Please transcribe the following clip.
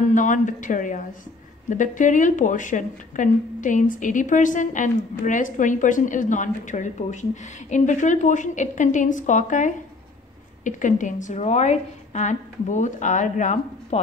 Non-bacteria. The bacterial portion contains 80% and rest 20% is non-bacterial portion. In bacterial portion, it contains cocci, it contains rod, and both are gram positive.